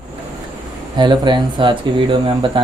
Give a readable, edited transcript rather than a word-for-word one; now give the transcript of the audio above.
hello friends, आज की video में हम बताने